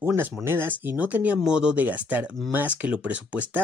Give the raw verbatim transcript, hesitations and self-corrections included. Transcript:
unas monedas y no tenía modo de gastar más que lo presupuestado.